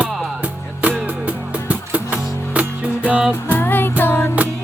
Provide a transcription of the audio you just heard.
ชูดอกไม้ตอนนี้